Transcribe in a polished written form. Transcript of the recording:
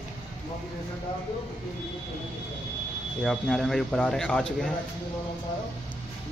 ये अपने आर्यन भाई ऊपर आ चुके हैं।